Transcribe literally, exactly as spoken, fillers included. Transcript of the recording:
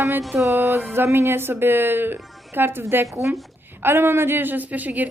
To zamienię sobie karty w deku, ale mam nadzieję, że z pierwszej gierki.